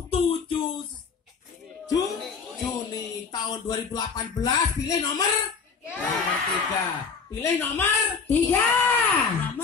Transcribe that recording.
7 Juni tahun 2018, pilih nomor 3. Pilih nomor 3.